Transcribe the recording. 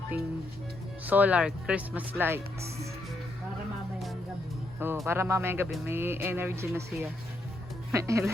Ating solar Christmas lights. Para mamayang gabi. Oh, para mamayang gabi may energy na siya. May